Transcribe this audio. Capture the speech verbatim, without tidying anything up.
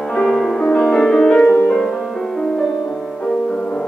(no speech)